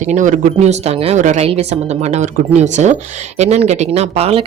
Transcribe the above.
பார்த்தீங்கன்னா ஒரு good news தாங்க. ஒரு ரயில்வே சம்மந்தமான ஒரு குட் நியூஸு. என்னன்னு கேட்டிங்கன்னா,